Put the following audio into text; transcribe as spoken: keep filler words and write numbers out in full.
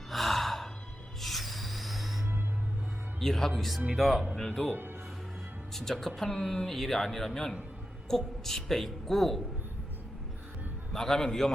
하, 일하고 있습니다. 오늘도 진짜 급한 일이 아니라면 꼭 집에 있고 나가면 위험.